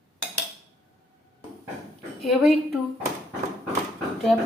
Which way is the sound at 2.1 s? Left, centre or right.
Centre.